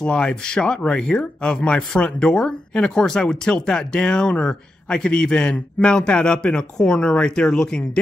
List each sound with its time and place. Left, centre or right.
0.0 s speech: centre